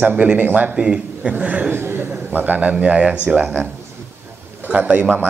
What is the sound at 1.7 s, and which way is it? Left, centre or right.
A man's voice, right.